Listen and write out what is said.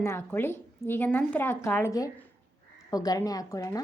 ಹಾಕ್ಕೊಳ್ಳಿ. ಈಗ ನಂತರ ಆ ಕಾಳಿಗೆ ಒಗ್ಗರಣೆ ಹಾಕ್ಕೊಳ್ಳೋಣ.